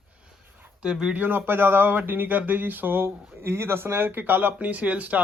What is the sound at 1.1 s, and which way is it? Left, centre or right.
Speech, right.